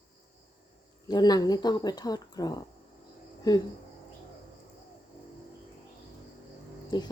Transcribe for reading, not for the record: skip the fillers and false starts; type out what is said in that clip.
เดี๋ยวหนังนี่ต้องเอาไปทอดกรอบ นี่ค่ะ